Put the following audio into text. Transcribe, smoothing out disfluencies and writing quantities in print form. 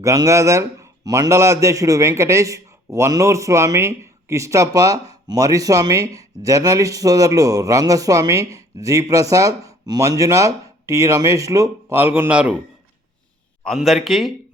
గంగాధర్, మండల అధ్యక్షుడు వెంకటేష్, వన్నూర్ స్వామి, కిష్టప్ప, మర్రిస్వామి, జర్నలిస్ట్ సోదరులు రంగస్వామి, జి ప్రసాద్, మంజునాథ్, టి రమేష్లు పాల్గొన్నారు. అందరికీ.